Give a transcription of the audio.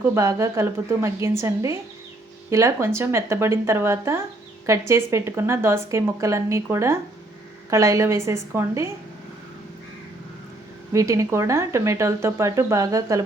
బాగా కలుపుతూ మగ్గించండి. ఇలా కొంచెం మెత్తబడిన తర్వాత కట్ చేసి పెట్టుకున్న దోసకాయ ముక్కలన్నీ కూడా కళాయిలో వేసేసుకోండి. వీటిని కూడా టొమాటోలతో పాటు బాగా.